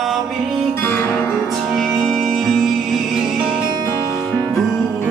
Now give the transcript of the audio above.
আমি কেঁদেছি।